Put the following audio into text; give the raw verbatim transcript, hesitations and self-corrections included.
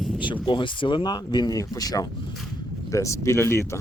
Чи в когось цілина, він її почав десь біля літа.